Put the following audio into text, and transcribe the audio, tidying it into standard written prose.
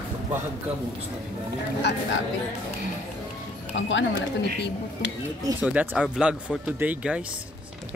Bahag ka mo. Ate, ate. Pangkuan naman na to ni Tibo to. So that's our vlog for today, guys.